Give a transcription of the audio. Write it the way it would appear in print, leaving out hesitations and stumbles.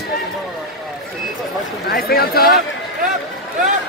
Nice stay on top.